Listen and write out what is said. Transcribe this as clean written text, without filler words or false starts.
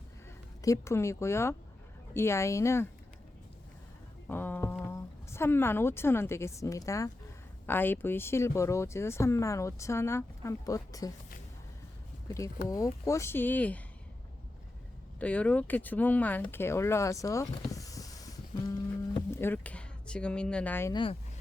대품이고요. 이 아이는 35,000원 되겠습니다. 아이브이 실버 로즈 35,000원 한 포트. 그리고 꽃이 또 이렇게 주먹만 이렇게 올라와서 이렇게 지금 있는 아이는